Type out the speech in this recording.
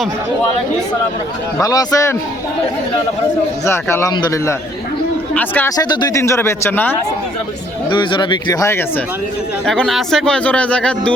ভালো আছেন? যাক আলহামদুলিল্লাহ। আজকে আসে তো 2-3 জোড়া বেচছেন না? 2 জোড়া বিক্রি হয়ে গেছে। এখন আছে কয় জোড়া জায়গা?